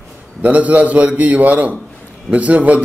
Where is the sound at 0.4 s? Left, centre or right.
Right.